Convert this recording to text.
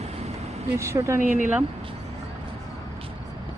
দৃশ্যটা নিয়ে নিলাম।